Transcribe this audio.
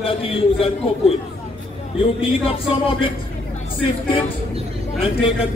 That you use and cook with. You beat up some of it, sift it, and take a